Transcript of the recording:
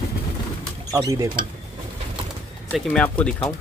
अभी देखो, जैसे कि मैं आपको दिखाऊं।